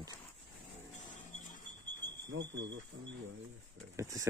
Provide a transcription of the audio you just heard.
No, pero dos están iguales. Este es.